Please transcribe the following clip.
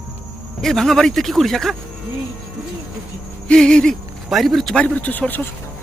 এই ভাঙা বাড়িতে কি করিস একা? এই রে, বাইরে বেরোচ্ছে, বাইরে বেরোচ্ছে, সর সর সর।